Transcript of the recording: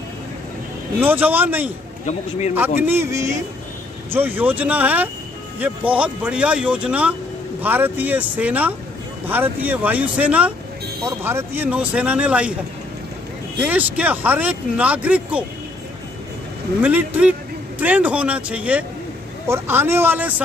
नौजवान नहीं है। जम्मू कश्मीर में कौन? अग्निवीर जो योजना है, ये बहुत बढ़िया योजना भारतीय सेना, भारतीय वायुसेना और भारतीय नौसेना ने लाई है। देश के हर एक नागरिक को मिलिट्री ट्रेंड होना चाहिए और आने वाले